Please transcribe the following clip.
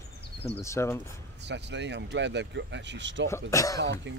September 7th. Saturday. I'm glad they've actually stopped with the parking.